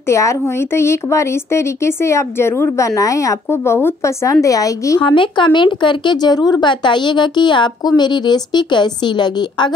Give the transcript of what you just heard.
तैयार हुई। तो एक बार इस तरीके से आप ज़रूर बनाएं, आपको बहुत पसंद आएगी। हमें कमेंट करके ज़रूर बताइएगा कि आपको मेरी रेसिपी कैसी लगी। अगर।